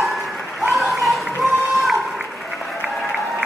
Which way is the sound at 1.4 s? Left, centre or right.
Centre.